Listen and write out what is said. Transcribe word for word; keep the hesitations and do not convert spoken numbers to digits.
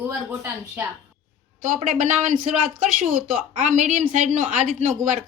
ગુવાર ગોટાનું શાક. તો આપણે બનાવવાની શરૂઆત કરશું. તો આ મીડિયમ સાઈઝનો આ રીતનો ગુવાર.